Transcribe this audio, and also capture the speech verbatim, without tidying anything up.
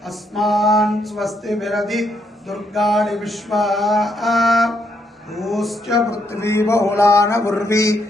అస్మాన్ స్వస్తి విరది దుర్గాణి విశ్వా భూశ్చ పృథ్వీ బహుళాన ఉర్వి.